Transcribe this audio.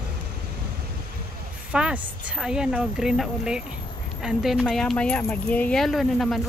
Fast. Ayan, oh, green na uli. And then maya-maya, mag-yellow na naman.